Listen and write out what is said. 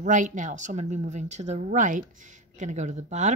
Right now. So I'm going to be moving to the right. I'm going to go to the bottom.